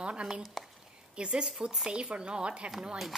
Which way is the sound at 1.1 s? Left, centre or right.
Right.